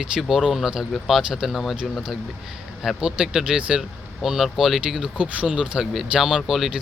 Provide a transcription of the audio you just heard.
দিচ্ছি, বড় ওড়না থাকবে, 5 হাতের নামার জন্য থাকবে। হ্যাঁ, প্রত্যেকটা ড্রেসের ওড়নার কোয়ালিটি কিন্তু খুব সুন্দর থাকবে, জামার কোয়ালিটি।